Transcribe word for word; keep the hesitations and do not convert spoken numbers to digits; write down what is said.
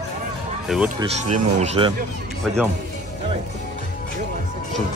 И вот пришли мы уже. Пойдем.